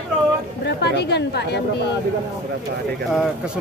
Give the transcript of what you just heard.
Berapa adegan, Pak, yang di Berapa adegan?